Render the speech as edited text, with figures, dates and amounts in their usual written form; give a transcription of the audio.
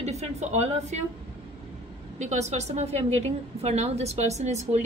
Different for all of you, because for some of you I'm getting for now this person is holding.